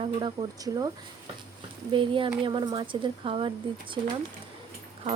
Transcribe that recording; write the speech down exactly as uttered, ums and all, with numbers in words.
তাড়াহুড়া করছিল। বেরিয়ে আমি আমার মাছেদের খাবার দিচ্ছিলাম।